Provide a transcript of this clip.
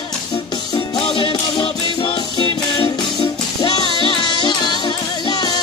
Hugging up the big monkey man. La, la, la, la.